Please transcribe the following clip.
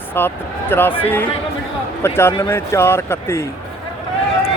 784 95 431۔